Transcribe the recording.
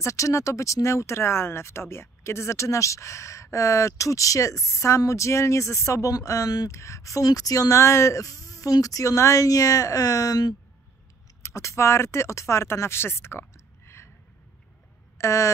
Zaczyna to być neutralne w tobie. Kiedy zaczynasz czuć się samodzielnie ze sobą, funkcjonalnie otwarty, otwarta na wszystko.